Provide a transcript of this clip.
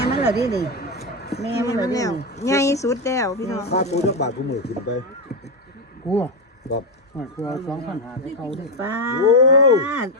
มันเหรอดินี่ แม่มันเหรอดิ แล้ว นี่ ใหญ่สุดแล้วพี่น้อง ค่าตัวจักบาทกูมือขึ้นไป กู ครับ กลัว2,500ไปเขาดิ ป้าด